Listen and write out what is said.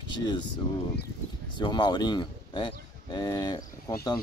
Ortiz, o senhor Maurinho, né? Contando.